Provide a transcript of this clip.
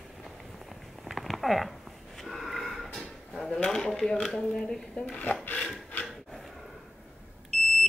Oh ja. Nou, de lamp op jouw tanden richten. Ja.